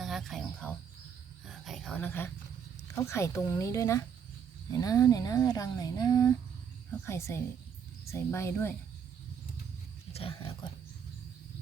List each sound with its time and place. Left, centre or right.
0.0 s cricket: centre
1.5 s a sound: centre
2.8 s speech: centre
10.1 s speech: left